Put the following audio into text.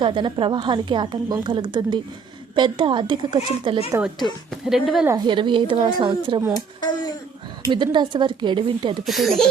ధన ప్రవాహానికి ఆటంకం కలుగుతుంది. పెద్ద ఆర్థిక ఖర్చులు తలెత్తవచ్చు. 2025వ సంవత్సరము మిథున రాశి వారికి ఏడవింటి అధిపతి.